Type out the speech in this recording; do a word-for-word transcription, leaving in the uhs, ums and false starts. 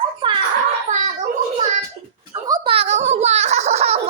ปากเอาเข้าปากเอาเข้าปากเอาเข้าปากเอาเข้าปาก